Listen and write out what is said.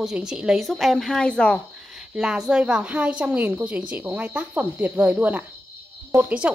Cô chú anh chị lấy giúp em hai giò là rơi vào 200.000 cô chú anh chị, có ngay tác phẩm tuyệt vời luôn ạ. Một cái chậu.